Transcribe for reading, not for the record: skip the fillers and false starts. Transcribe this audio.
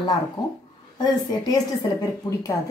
நல்லாயிருக்கும். அது டேஸ்ட்டு சில பேருக்கு பிடிக்காது.